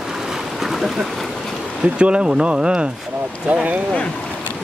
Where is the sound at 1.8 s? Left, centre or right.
Right.